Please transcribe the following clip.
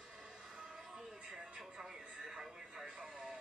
目前球场饮食还未开放哦。